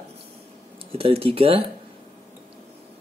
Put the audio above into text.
Ini tadi 3.